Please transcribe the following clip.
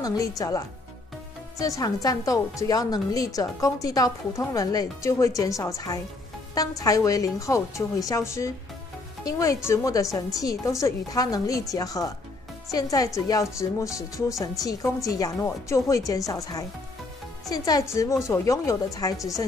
能力者了。这场战斗，只要能力者攻击到普通人类，就会减少财。当财为零后，就会消失。因为直木的神器都是与他能力结合，现在只要直木使出神器攻击亚诺，就会减少财。现在直木所拥有的财只剩。